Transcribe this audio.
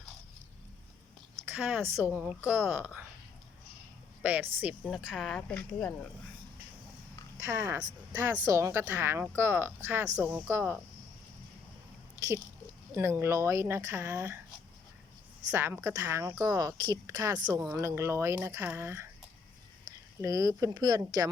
ค่าส่งก็ 80 นะคะเพื่อนๆ ถ้าสองกระถางก็ค่าส่งก็คิด 100 นะคะ สามกระถางก็คิดค่าส่ง 100 นะคะ หรือเพื่อนๆจะ